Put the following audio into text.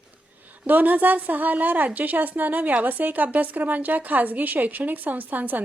2006ला राज्य शासनानं व्यावसायिक अभ्यासक्रमांच्या खासगी शैक्षणिक संस्थांसंदर्भात.